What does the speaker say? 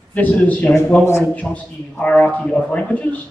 This is, you know, well-known Chomsky hierarchy of languages.